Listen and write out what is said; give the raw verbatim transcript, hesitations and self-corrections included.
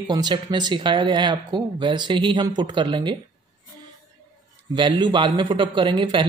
Concept में सिखाया गया है आपको, वैसे ही हम पुट कर लेंगे। वैल्यू बाद में पुटअप करेंगे, पहले।